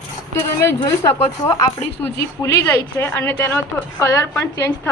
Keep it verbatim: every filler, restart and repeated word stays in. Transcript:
તો તમે જોઈ શકો છો, આપણી સૂજી ફૂલી ગઈ છે અને તેનો કલર પણ ચેન્જ.